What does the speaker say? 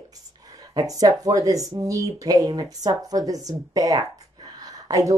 Except for this knee pain, except for this back. I